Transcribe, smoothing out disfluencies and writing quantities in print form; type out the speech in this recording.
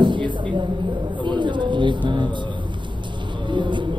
एक मिनट।